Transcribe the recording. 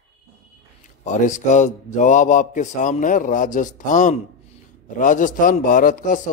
और इसका जवाब आपके सामने है राजस्थान। राजस्थान भारत का।